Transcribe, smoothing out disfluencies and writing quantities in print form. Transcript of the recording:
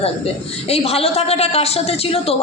থাকবে। এই ভালো থাকাটা কার সাথে ছিল? তোমার।